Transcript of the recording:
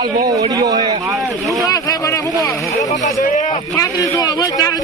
બહુ ઓડિયો હે. 3500 હવે. 4.